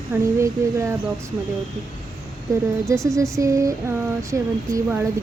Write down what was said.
आणि वेगवेगळ्या बॉक्समध्ये होती. तर जसं जसे शेवंती वाळत.